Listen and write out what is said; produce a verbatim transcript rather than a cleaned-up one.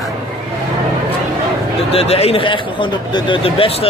De, de, de enige echte, gewoon de, de, de beste.